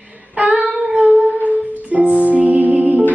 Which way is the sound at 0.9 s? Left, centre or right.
Right.